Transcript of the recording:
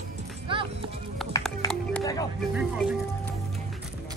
Go.